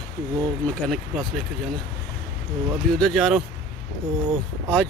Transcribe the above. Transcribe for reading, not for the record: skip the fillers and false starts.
वो मैकेनिक के पास लेकर जाना, तो अभी उधर जा रहा हूँ। तो आज।